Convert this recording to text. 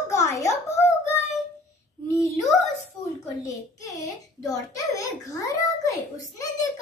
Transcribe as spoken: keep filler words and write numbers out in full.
गायब हो गए। नीलू उस फूल को लेके दौड़ते हुए घर आ गए। उसने देखा।